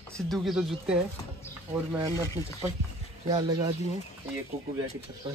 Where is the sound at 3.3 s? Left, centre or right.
Centre.